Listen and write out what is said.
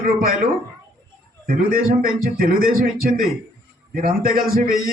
రూపాయలు తెలుగుదేశం పెంచి తెలుగుదేశం ఇచ్చింది. మీరంతా కలిసి 1000.